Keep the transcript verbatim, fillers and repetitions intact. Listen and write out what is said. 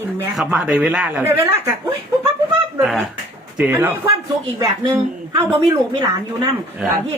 แม่ ขับมาได้เวลาแล้ว ในเวลากัดอุ้ยปุ๊บปั๊บปุ๊บปั๊บเลย อ่าเจแล้ว มันมีความสุขอีกแบบหนึ่งเฮาบ่มีลูกมีหลานอยู่นั่น เออ บางที่